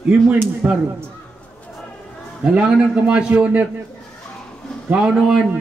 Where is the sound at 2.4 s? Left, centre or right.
Centre.